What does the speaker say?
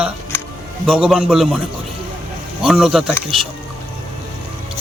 ভগবান বলে মনে করি, অন্নদাতা কৃষক।